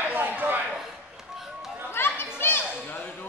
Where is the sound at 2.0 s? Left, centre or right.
Left.